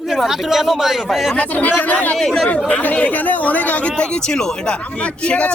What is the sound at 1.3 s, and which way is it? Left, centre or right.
Speech, left.